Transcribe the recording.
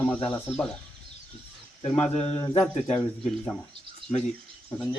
जमा झाला असेल बघा. तर माझं झालं त्यावेळेस बिल जमा म्हणजे. म्हणजे.